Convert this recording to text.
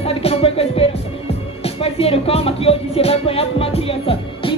Sabe que eu não perco a esperança. Parceiro, calma que hoje você vai apanhar pra uma criança.